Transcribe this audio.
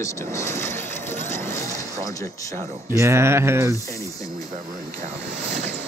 Distance. Project Shadow is Yes. anything we've ever encountered.